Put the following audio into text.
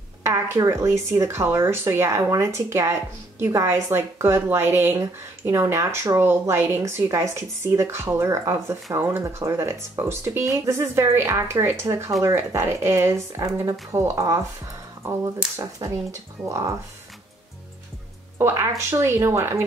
Accurately see the color. So yeah, I wanted to get you guys like good lighting, you know, natural lighting, so you guys could see the color of the phone and the color that it's supposed to be. This is very accurate to the color that it is. I'm gonna pull off all of the stuff that I need to pull off. Well, actually, you know what? I'm